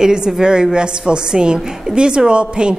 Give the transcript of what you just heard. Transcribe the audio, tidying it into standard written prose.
It is a very restful scene. These are all paintings.